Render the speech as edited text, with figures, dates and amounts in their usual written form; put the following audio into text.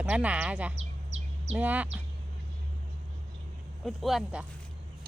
หนาๆจ้ะ เนื้อ อ้วนๆจ้ะ